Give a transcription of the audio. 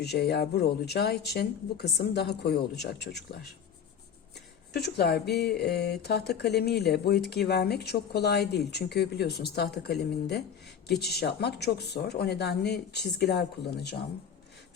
Yer bura olacağı için bu kısım daha koyu olacak çocuklar. Çocuklar, bir tahta kalemiyle bu etkiyi vermek çok kolay değil. Çünkü biliyorsunuz tahta kaleminde geçiş yapmak çok zor. O nedenle çizgiler kullanacağım.